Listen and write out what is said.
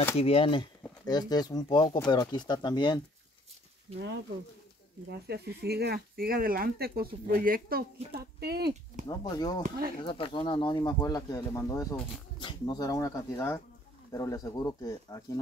Aquí viene. Este es un poco, pero aquí está también. No, pues gracias y siga adelante con su proyecto. Quítate. No, pues yo, esa persona anónima fue la que le mandó eso. No será una cantidad, pero le aseguro que aquí no.